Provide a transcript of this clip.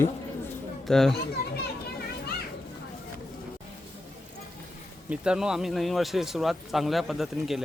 तर मित्रांनो, आम्ही नवीन वर्षाची सुरुवात चांगल्या पद्धतीने केली.